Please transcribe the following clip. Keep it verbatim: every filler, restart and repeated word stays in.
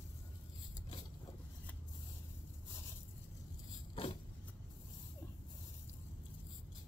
(no speech)